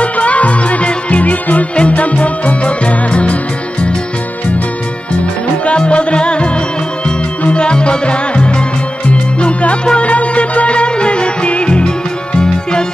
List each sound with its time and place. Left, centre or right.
0.0 s music: left
5.7 s music: left